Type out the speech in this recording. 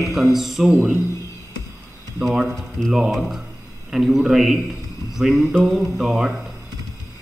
Console dot log and you would write window dot.